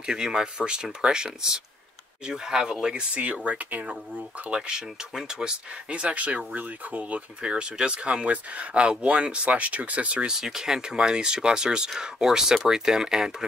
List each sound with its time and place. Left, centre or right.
0.0 s speech: centre
3.4 s speech: right
4.5 s speech: centre
5.9 s speech: right
8.3 s speech: right
10.2 s speech: centre